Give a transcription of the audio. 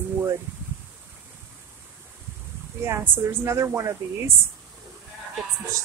Wood. Yeah, so there's another one of these. Get some